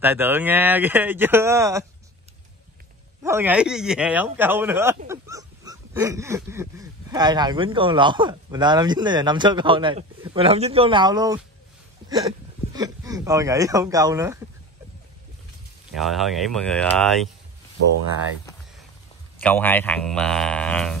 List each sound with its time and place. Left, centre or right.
0.0 s speech: centre
3.3 s speech: centre
12.0 s a sound: centre
12.7 s speech: centre
15.9 s speech: centre
19.4 s speech: centre